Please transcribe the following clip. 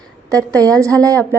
तर तयार झाला आहे आपला.